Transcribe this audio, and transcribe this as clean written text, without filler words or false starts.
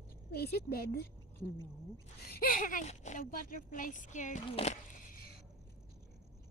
Wait, is it dead? No. The butterfly scared me.